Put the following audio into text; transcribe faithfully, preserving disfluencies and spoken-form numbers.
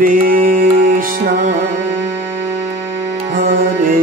Krishna Hare.